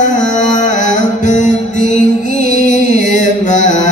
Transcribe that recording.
عبده ما.